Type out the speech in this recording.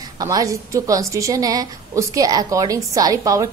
हमारा जो कॉन्स्टिट्यूशन है उसके अकॉर्डिंग सारी पावर।